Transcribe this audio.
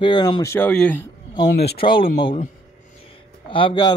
Here, and I'm going to show you on this trolling motor. I've got